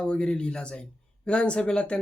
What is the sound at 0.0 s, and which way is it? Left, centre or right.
A man's voice, left.